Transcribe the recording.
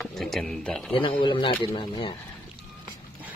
Gaganda. Yan ang ulam natin mamaya.